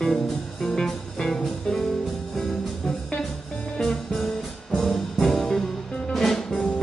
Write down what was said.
(no speech)